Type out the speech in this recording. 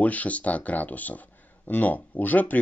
Больше 100 градусов. Но уже при